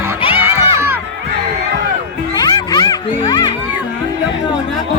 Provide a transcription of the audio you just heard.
3 ยกเท่านั้น